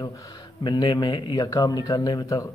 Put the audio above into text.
मिलने में या काम निकालने में।